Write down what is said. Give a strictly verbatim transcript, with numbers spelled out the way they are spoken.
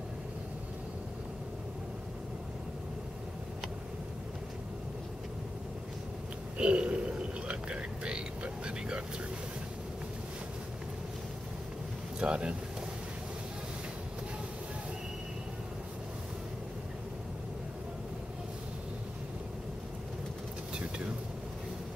Oh, that guy paid, but then he got through. Got in. Two two.